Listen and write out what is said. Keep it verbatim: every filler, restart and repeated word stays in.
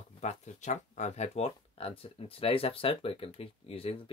Welcome back to the channel. I'm Head One, and in today's episode we're going to be using the